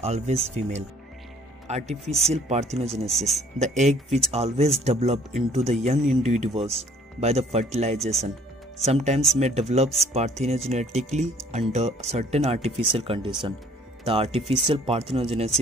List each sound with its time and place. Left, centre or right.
0.0 s speech: right
3.1 s speech: centre
3.5 s speech: right